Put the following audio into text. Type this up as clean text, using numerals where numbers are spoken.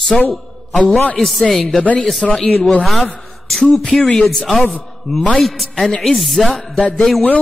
So Allah is saying the Bani Israel will have two periods of might and izzah that they will